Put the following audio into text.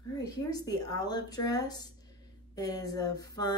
All right, here's the olive dress. It is a fun